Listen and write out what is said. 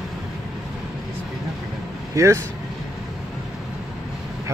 Yes.